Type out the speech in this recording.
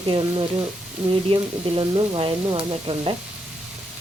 ഒന്നൊരു മീഡിയം ഇതിലൊന്ന് വഴന്ന് വന്നിട്ടുണ്ട്.